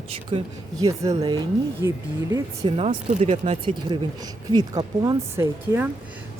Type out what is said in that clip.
Є зелені, є білі, ціна 119 гривень. Квітка пуансетія.